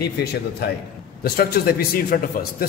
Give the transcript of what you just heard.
Deep fascia of the thigh. The structures that we see in front of us, this